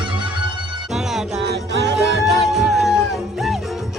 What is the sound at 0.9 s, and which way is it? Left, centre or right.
Music, centre.